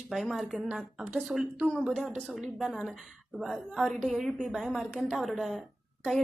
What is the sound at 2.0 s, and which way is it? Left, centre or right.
Speech, right.